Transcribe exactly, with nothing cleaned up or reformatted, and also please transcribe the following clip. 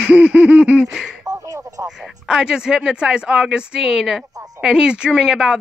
I just hypnotized Augustine, and he's dreaming about.